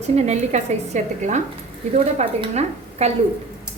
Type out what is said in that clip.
சின்ன நெல்லிக்காய் சைஸ் சேர்த்துக்கலாம். இதோட பார்த்திங்கன்னா கல் உப்பு.